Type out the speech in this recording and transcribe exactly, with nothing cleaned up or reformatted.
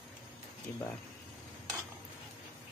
Diba?